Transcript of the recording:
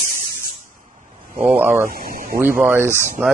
All our rebars.